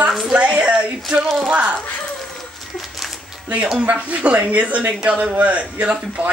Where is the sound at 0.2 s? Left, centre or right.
Right.